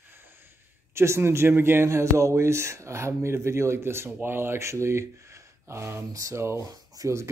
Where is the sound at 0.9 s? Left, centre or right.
Right.